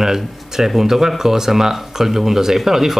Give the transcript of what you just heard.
al 3 punto qualcosa, ma col 2.6, però di